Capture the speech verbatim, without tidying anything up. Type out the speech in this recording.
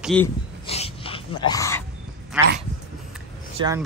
की।